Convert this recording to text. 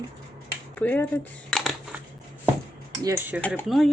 Перець. Я ще грибної.